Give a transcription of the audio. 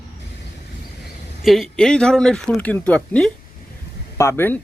এই ধরনের ফুল কিন্তু আপনি পাবেন।